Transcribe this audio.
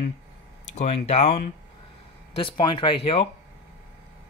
Going down this point right here.